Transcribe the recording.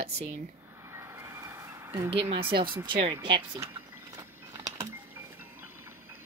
Scene. Gonna get myself some cherry Pepsi.